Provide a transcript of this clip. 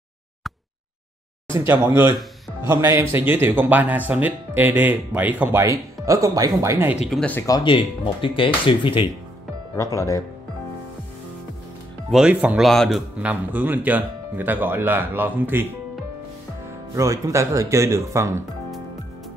Xin chào mọi người, hôm nay em sẽ giới thiệu con Panasonic ED707. Ở con 707 này thì chúng ta sẽ có gì? Một thiết kế siêu phi thị rất là đẹp. Với phần loa được nằm hướng lên trên, người ta gọi là loa hướng thiên. Rồi chúng ta có thể chơi được phần.